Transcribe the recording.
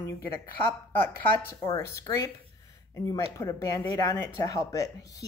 You get a cut or a scrape, and you might put a Band-Aid on it to help it